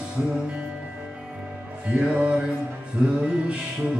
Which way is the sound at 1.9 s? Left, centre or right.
Centre.